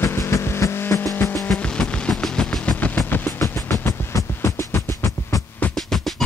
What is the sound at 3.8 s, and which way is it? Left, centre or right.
Music, left.